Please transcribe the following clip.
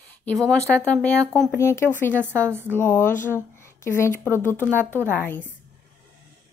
E vou mostrar também a comprinha que eu fiz nessas lojas que vende produtos naturais.